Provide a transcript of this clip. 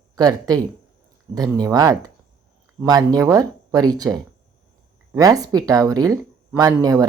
करते. धन्यवाद. मान्यवर परिचय. व्यासपीठावरील मान्यवर.